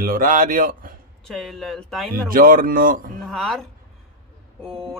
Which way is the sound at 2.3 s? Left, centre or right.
Right.